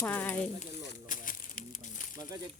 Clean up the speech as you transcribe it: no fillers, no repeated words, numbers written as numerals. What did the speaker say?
ควาย ก็จะหล่นลงมา มันก็จะ